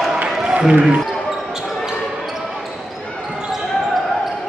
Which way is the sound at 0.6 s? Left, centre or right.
Right.